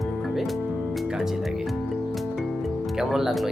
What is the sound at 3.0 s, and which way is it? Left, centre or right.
Speech, centre.